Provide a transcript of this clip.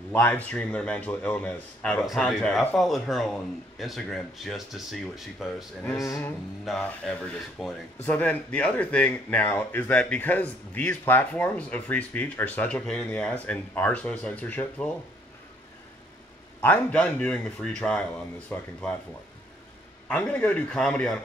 Live stream their mental illness out of context. Dude, I followed her on Instagram just to see what she posts, and it's not ever disappointing. So then the other thing now is that because these platforms of free speech are such a pain in the ass and are so censorshipful, I'm done doing the free trial on this fucking platform. I'm going to go do comedy on